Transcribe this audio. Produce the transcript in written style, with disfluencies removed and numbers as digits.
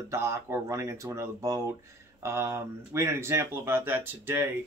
Dock or running into another boat. We had an example about that today.